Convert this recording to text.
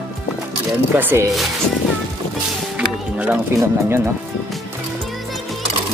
Yan kasi, buti na lang pinunan nyo, no?